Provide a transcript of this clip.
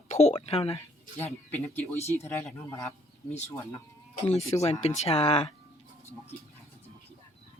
โพดเฮานะ ย่านเป็นน้ำกินโออิชิเท่าได้แหละนอนบ่หลับ มีส่วนเนาะ มีส่วนเป็นชา สิบ่กินค่ะ สิบ่กิน